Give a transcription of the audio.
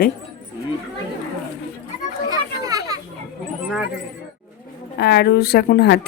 আরুষ এখন হাতি।